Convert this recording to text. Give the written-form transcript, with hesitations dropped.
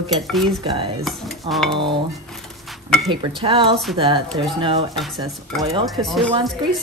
Get these guys all on paper towel so that there's no excess oil, because who wants grease?